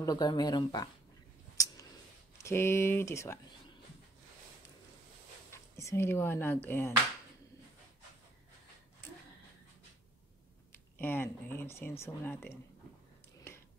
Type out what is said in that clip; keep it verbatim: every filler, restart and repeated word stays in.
Lugar meron pa. Okay, this one. Is may liwanag. Ayan. Ayan. Ayan, zoom natin.